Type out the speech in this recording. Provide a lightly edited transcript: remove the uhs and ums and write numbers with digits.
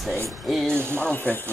Say is Modern Warfare 3.